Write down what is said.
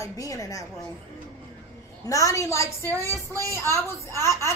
Like being in that room. Nani, like seriously, I